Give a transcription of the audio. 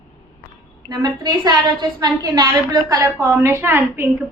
Number 3 sari వచ్చేసి మనకి navy blue colour combination and pink.